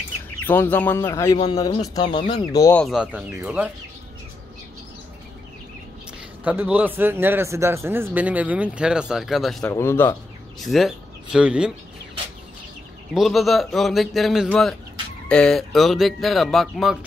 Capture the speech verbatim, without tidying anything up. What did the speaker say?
Son zamanlar hayvanlarımız tamamen doğal zaten büyüyorlar. Tabi burası neresi derseniz benim evimin terası arkadaşlar. Onu da size söyleyeyim. Burada da ördeklerimiz var. Ee, ördeklere bakmak